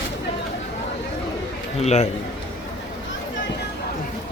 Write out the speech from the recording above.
Line.